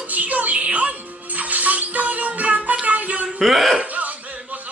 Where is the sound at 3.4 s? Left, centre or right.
Centre.